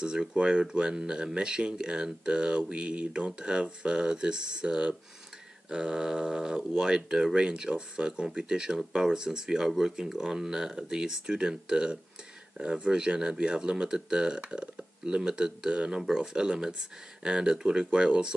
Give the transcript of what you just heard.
Is required when meshing, and we don't have this wide range of computational power since we are working on the student version and we have limited number of elements, and it will require also.